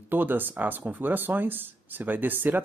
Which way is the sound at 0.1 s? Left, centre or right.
Right.